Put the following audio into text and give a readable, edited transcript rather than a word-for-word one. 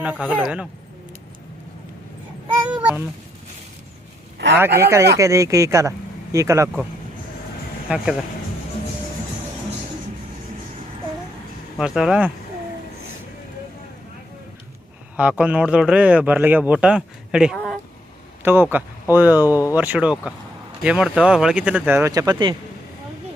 ಆಗಲ್ಲ ಏನು? ಹಾಕಿ ಈ ಕಾಲ, ಈ ಕಾಲ, ಈ ಕಾಲ, ಈ ಕಾಲ ಹಾಕು. ಹಾಕದ ಬರ್ತಾವಲ್ಲ. ಹಾಕೊಂಡು ನೋಡ್ದೋಡ್ರಿ, ಬರ್ಲಿಗೆ ಬೂಟ. ಹಿಡಿ, ತಗೋಕ. ಅವು ವರ್ಷ ಇಡುವಕ್ಕ. ಏನು ಮಾಡ್ತಾವ? ಹೊಳಗಿತ್ತಿಲ್ಲ ಚಪಾತಿ.